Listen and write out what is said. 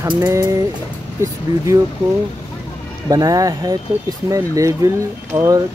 हमने इस वीडियो को बनाया है तो इसमें लेवल और।